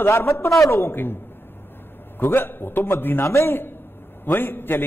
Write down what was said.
मजार मत बनाओ लोगों के, क्योंकि वो तो मदीना में ही वहीं चले।